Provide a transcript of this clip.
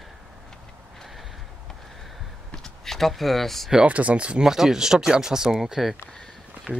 Stopp es. Hör auf, das anzufassen. Stopp die Anfassung, okay.